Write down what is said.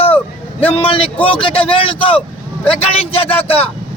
మిమ్మల్ని కూకట వేళ్లతో పెకలించేదాకా.